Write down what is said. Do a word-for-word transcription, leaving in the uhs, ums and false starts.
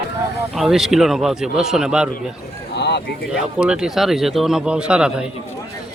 આ વીસ કિલોનો ભાવ થયો બસો ને બાર રૂપિયા. આ ક્વોલિટી સારી છે તો એના ભાવ સારા થાય.